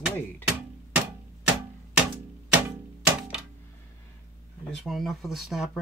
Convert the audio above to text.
Blade. I just want enough of the snap.